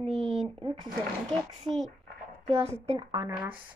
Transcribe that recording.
Niin yksi sellainen keksi ja sitten ananas.